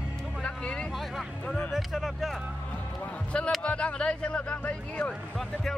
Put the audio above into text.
Đăng ký đi. Rồi, đến Sơn Lập chưa? Sơn Lập đang ở đây, Sơn Lập đang ở đây ghi rồi. Đoàn tiếp theo.